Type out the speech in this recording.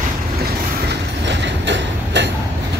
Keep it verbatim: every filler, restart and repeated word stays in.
(no speech)